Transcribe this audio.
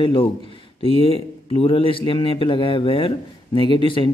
लोग, तो ये प्लूरल है इसलिए हमने यहाँ पे लगाया where. Negative.